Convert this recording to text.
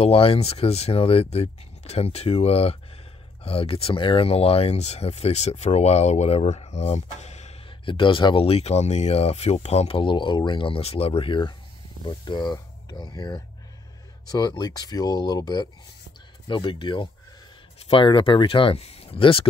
The lines, because you know they tend to get some air in the lines if they sit for a while or whatever. It does have a leak on the fuel pump, a little O-ring on this lever here, but down here, so it leaks fuel a little bit. No big deal. Fired up every time. This